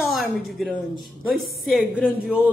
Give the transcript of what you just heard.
Enorme de grande, dois ser grandiosos.